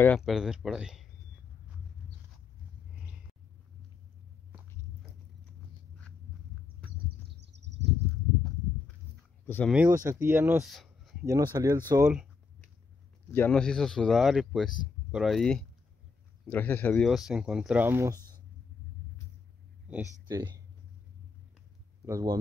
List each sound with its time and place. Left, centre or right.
0.0 s speech: centre
7.3 s a sound: right
9.5 s speech: centre
9.8 s speech: centre
11.2 s speech: centre
13.3 s speech: centre
20.2 s speech: centre
22.0 s speech: centre